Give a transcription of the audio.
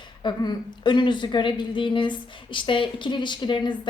Önünüzü görebildiğiniz, işte ikili ilişkilerinizde.